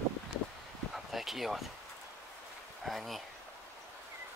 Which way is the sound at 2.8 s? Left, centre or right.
Centre.